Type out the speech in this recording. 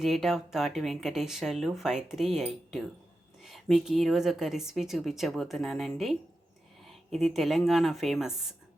Rate of Thati Venkateswarlu 5382. మీకు ఈరోజు ఒక రెసిపీ చూపించబోతున్నానండి. ఇది తెలంగాణ ఫేమస్.